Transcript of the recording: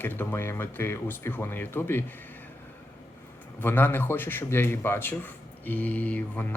До моєї мети успіху на Ютубі. Вона не хоче, щоб я її бачив, і вона.